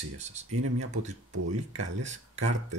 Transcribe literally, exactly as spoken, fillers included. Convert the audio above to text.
Σας. Είναι μια από τις πολύ καλές κάρτες.